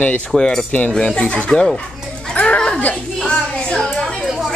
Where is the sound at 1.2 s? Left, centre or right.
Left.